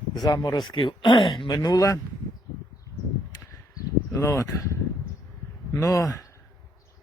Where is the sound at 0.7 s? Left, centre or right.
Left.